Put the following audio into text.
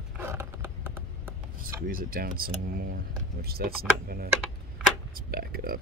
Squeeze it down some more, which that's not gonna, let's back it up.